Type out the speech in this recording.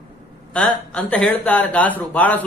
ಅಂತ ಹೇಳ್ತಾರೆ ದಾಸರು. ಬಹಳ.